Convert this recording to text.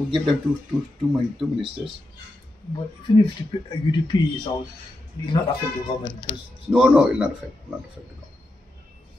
Give them two ministers. But even if the UDP is out, it will not affect the government because No, it will not affect the government.